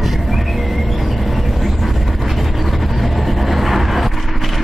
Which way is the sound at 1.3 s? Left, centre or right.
Centre.